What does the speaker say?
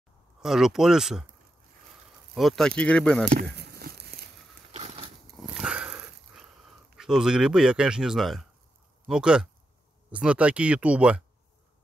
Хожу по лесу. Вот такие грибы нашли. Что за грибы, я, конечно, не знаю. Ну-ка, знатоки ютуба.